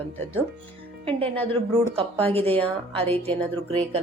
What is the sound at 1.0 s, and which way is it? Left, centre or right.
A woman's voice, centre.